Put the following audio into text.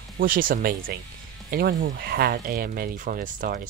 Which is amazing. Anyone who had Aemedy from the start is